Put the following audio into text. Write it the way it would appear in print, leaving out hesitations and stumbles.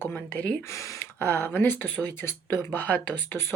Коментарі. Вони стосуються багато стосовно.